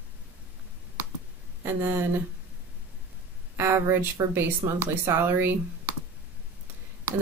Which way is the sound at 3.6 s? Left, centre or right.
Right.